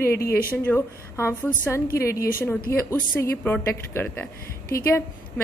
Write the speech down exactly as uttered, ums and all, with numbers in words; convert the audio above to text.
Radiation, जो harmful सन की radiation होती है, उससे ये प्रोटेक्ट करता है, ठीक है।